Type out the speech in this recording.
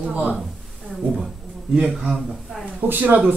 5번. 5번. 이해 가한가? 가요. 혹시라도.